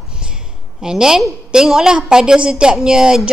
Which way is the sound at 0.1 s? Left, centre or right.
Centre.